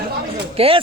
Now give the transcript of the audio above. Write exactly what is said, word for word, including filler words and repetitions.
K.